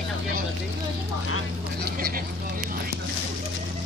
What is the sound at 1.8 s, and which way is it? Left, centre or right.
Speech, right.